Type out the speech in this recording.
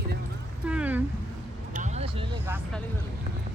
হুম। বাংলাদেশে হলে গাছ খালি।